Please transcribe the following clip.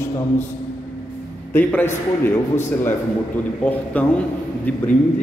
Tem para escolher, ou você leva o motor de portão de brinde.